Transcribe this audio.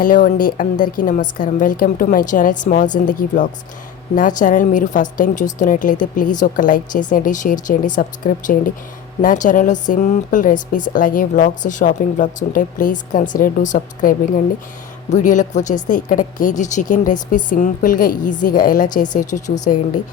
Hello అండి, అందరికీ నమస్కారం. Welcome to my channel small Zindagi vlogs. నా ఛానల్ మీరు ఫస్ట్ టైం చూస్తున్నట్లయితే ప్లీజ్ ఒక లైక్ చేసేయండి, షేర్ చేయండి, సబ్స్క్రైబ్ చేయండి. నా ఛానల్లో సింపుల్ రెసిపీస్ అలాగే vlogs, shopping vlogs ఉంటాయి. Please consider do subscribing అండి. వీడియోలోకి వచ్చేస్తే ఇక్కడ KG chicken recipe సింపుల్గా ఈజీగా ఎలా చేసేయచ్చో చూసేయండి.